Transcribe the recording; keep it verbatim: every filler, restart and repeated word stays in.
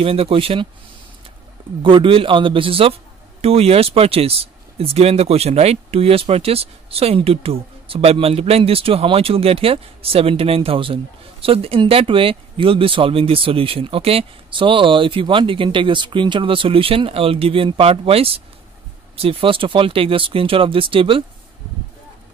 Given the question goodwill on the basis of two years purchase. It's given the question, right? Two years purchase, so into two. So by multiplying these two, how much you'll get here? seventy-nine thousand. So in that way you will be solving this solution. Okay, so uh, if you want, you can take the screenshot of the solution. I will give you in part wise. See, first of all, take the screenshot of this table.